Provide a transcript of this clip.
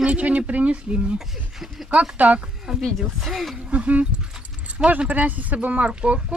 Ничего не принесли мне. Как так? Обиделся. Можно приносить с собой морковку.